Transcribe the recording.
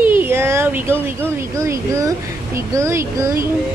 Yeah, wiggle, wiggle, wiggle, wiggle, wiggle, wiggle.